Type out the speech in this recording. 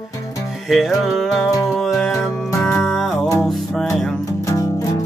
Hello there, my old friend.